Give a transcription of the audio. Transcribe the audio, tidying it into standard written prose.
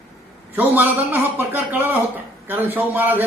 शाहू महाराजांना हा प्रकार कळाला होता, कारण शाहू महाराज हे